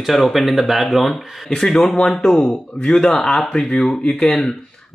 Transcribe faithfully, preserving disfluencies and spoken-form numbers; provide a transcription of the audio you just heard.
Which are opened in the background. If you don't want to view the app preview, you can